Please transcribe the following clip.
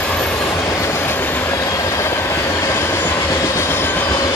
(no speech)